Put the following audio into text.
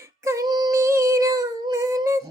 കണ്ണീരാൽ.